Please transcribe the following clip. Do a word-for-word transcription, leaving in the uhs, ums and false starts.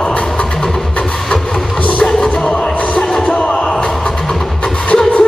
Shut the door, shut the door.